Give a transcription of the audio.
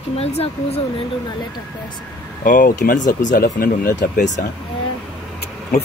Ukimaliza kuuza unaenda unaleta pesa. Oh, ukimaliza kuuza alafu unaenda unaleta pesa. Eh.